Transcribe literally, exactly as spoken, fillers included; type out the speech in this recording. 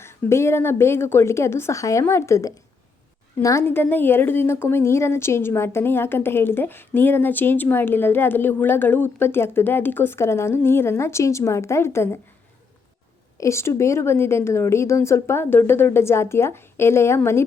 ಬೇರನ್ನು ಬೇಗ ಕೊಡಲಿಕ್ಕೆ ಅದು ಸಹಾಯ ಮಾಡ್ತದೆ. ನಾನಿದನ್ನು ಎರಡು ದಿನಕ್ಕೊಮ್ಮೆ ನೀರನ್ನು ಚೇಂಜ್ ಮಾಡ್ತೇನೆ. ಯಾಕಂತ ಹೇಳಿದರೆ ನೀರನ್ನು ಚೇಂಜ್ ಮಾಡಲಿಲ್ಲ ಅಂದರೆ ಅದರಲ್ಲಿ ಹುಳಗಳು ಉತ್ಪತ್ತಿ ಆಗ್ತದೆ. ಅದಕ್ಕೋಸ್ಕರ ನಾನು ನೀರನ್ನು ಚೇಂಜ್ ಮಾಡ್ತಾ ಇರ್ತೇನೆ. ಎಷ್ಟು ಬೇರು ಬಂದಿದೆ ಅಂತ ನೋಡಿ. ಇದೊಂದು ಸ್ವಲ್ಪ ದೊಡ್ಡ ದೊಡ್ಡ ಜಾತಿಯ ಎಲೆಯ ಮನಿ.